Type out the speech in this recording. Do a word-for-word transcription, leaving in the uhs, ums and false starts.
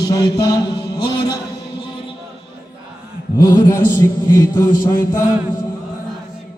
শয়তান, ওরা ওরা শিক্ষিত শয়তান।